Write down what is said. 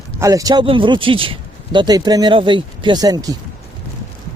Ale chciałbym wrócić do tej premierowej piosenki.